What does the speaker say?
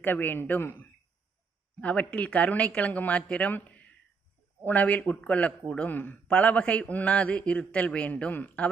வேண்டும். அவற்றில் கருணைக்கிழங்கு மாத்திரம் உணவில் உட்கொள்ளக்கூடும். பலவகை உண்ணாது இருத்தல் வேண்டும்.